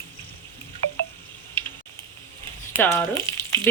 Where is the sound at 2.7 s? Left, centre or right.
Centre.